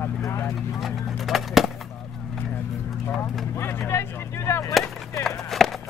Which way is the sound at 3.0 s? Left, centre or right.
Left.